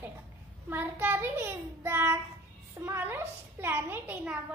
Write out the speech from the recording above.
Mercury is the smallest planet in our